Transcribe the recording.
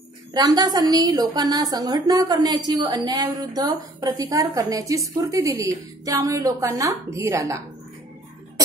रामदासांनी लोकांना संघटना करण्याची व अन्यायाविरुद्ध प्रतिकार करण्याची स्फूर्ती दिली. त्यामुळे लोकांना धीर आला.